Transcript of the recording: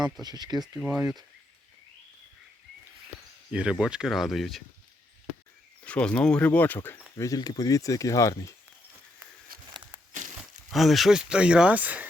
Пташечки співають. І грибочки радують. Що, знову грибочок? Ви тільки подивіться, який гарний. Але щось той раз.